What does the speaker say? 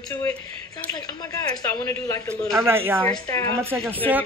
To it. So I was like, oh my gosh. So I want to do like the little All right, y'all. Hairstyle. I'm gonna take a sip.